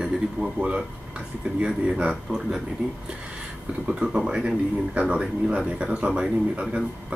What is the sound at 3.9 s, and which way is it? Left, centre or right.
Speech, centre.